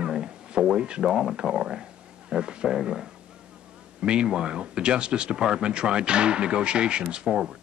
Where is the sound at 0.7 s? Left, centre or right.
Right.